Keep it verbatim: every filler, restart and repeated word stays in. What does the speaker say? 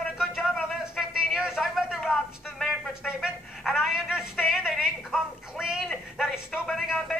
A good job in the last fifteen years. I read the Rob Manfred statement, and I understand they didn't come clean, that he's still betting on baseball.